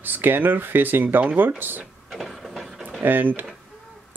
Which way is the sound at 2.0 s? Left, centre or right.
Centre.